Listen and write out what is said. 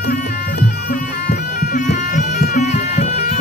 (no speech)